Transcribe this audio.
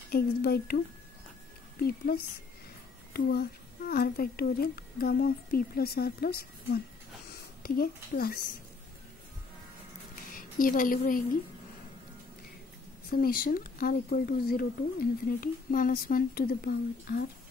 X by 2 p plus 2r r factorial gamma of p plus r plus 1, ठीक है, plus ये value रहेगी summation r equal to 0 to infinity minus 1 to the power r।